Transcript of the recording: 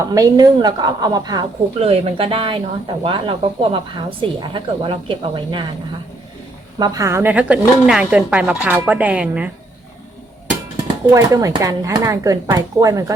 ไม่นึ่งแล้วก็เอามะพร้าวคลุกเลยมันก็ได้เนาะแต่ว่าเราก็กลัวมะพร้าวเสีย ถ้าเกิดว่าเราเก็บเอาไว้นานนะคะ มะพร้าวเนี่ยถ้าเกิดนึ่งนานเกินไปมะพร้าวก็แดงนะ กล้วยก็เหมือนกัน ถ้านานเกินไปกล้วยมันก็